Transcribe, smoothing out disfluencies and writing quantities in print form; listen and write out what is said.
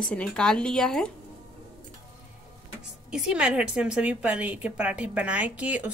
इसे निकाल लिया है। इसी मेथड से हम सभी पनीर के पराठे बनाए के।